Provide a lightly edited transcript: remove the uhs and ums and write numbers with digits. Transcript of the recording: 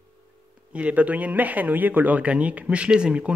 يلي بده ينمحن وياكل organic مش لازم يكون.